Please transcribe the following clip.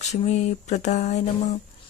लक्ष्मीप्रदाय नमः।